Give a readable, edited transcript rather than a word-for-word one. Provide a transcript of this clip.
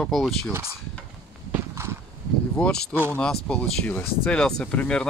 Получилось. И вот что у нас получилось. Целился примерно.